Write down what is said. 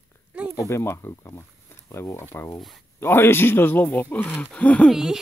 Nejde. Oběma rukama. Levou a pravou. O ježiš, nezlomo.